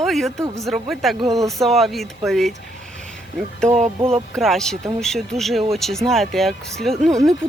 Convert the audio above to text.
Ютуб, зроби так голосова відповідь, то було б краще, тому що дуже очі, знаєте, як ну, не буду.